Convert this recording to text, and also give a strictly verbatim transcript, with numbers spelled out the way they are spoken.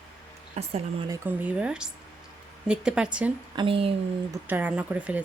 আসসালামু আলাইকুম ভিউয়ার্স, দেখতে পাচ্ছেন আমি বুটটা রান্না করে ফেলেছি।